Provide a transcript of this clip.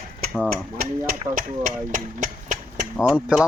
ఆ. అవును, పిల్ల.